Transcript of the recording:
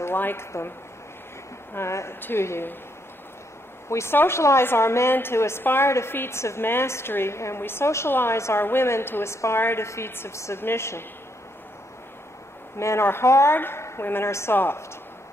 Like them to you. We socialize our men to aspire to feats of mastery, and we socialize our women to aspire to feats of submission. Men are hard, women are soft.